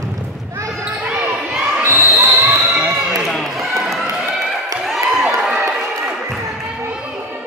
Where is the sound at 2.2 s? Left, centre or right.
Right.